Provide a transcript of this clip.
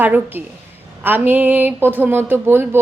ফারুকী। আমি প্রথমত বলবো।